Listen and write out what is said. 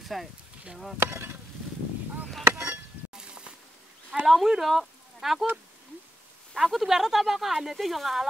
Sai, dawa. Alomu do, nakut. Nakut bwero tabaka anete yong.